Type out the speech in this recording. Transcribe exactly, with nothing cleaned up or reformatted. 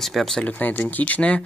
Абсолютно идентичные.